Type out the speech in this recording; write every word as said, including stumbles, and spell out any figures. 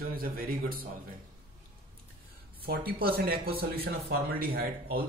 Is a very good solvent. forty percent aqueous solution of formaldehyde.